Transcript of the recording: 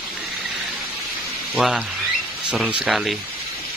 Wah, seru sekali.